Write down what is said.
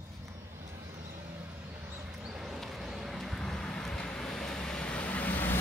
(no speech)